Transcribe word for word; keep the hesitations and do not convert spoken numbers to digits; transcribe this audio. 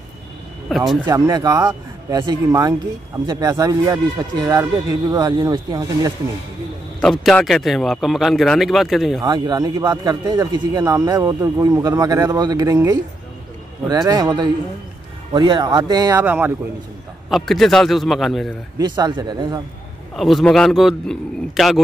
अच्छा। हाँ, उनसे हमने कहा, पैसे की मांग की, हमसे पैसा भी लिया बीस पच्चीस हज़ार रुपये, फिर भी वो हरिजन बस्ती हमसे निरस्त नहीं की। तब क्या कहते हैं वो, आपका मकान गिराने की बात कहते हैं? हाँ, गिराने की बात करते हैं। जब किसी के नाम में वो तो कोई मुकदमा करेगा तो वो तो गिरेंगे ही, वो रह रहे हैं वो तो। और ये आते हैं यहाँ पे, हमारी कोई नहीं सुनता। आप कितने साल से उस मकान में रह रहे हैं? बीस साल से रह रहे हैं साहब। अब उस मकान को क्या?